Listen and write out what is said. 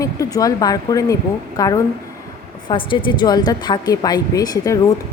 একটু জল বার করে নেব, কারণ ফার্স্টে যে জলটা থাকে পাইপে সেটা রোদ।